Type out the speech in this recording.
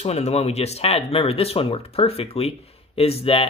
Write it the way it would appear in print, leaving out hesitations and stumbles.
One and the one we just had, remember this one worked perfectly, is that